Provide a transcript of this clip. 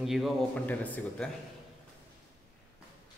ಈಗ open terrace ಸಿಗುತ್ತೆ.